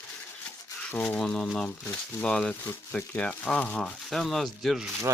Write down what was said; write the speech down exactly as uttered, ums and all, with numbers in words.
Що воно нам прислали тут таке? Ага, це у нас держатель.